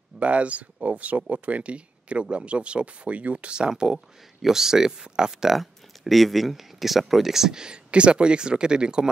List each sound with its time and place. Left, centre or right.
0.2 s speech: right
5.6 s speech: centre